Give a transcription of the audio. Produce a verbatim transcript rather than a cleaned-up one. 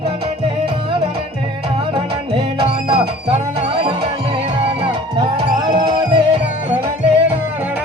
நன்னே நானே நானே நானா தனநானே நானா தானே நானே.